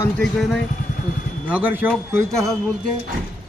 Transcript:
आमच्या इकडे नाही, नगरसेवक तोही तसाच बोलते.